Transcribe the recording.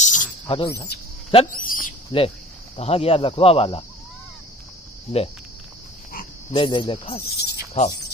हटो उधर, चल ले, कहाँ गया लकवा वाला? ले ले ले ले, खा खाओ।